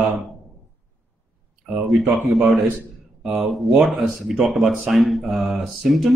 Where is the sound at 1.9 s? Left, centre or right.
Centre.